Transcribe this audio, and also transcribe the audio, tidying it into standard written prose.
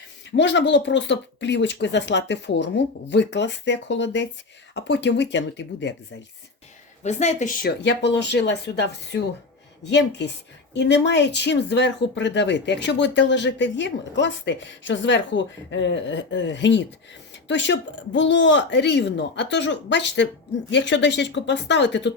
Можна було просто плівочкою заслати форму, викласти як холодець, а потім витягнути, буде як зельц. Ви знаєте що? Я положила сюди всю ємкість і немає чим зверху придавити. Якщо будете ложити класти, що зверху гніт, то щоб було рівно. А то ж, бачите, якщо дощечку поставити, то